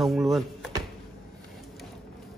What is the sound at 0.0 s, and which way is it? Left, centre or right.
Speech, centre.